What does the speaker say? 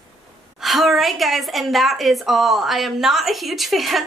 Alright guys, and that is all. I am not a huge fan.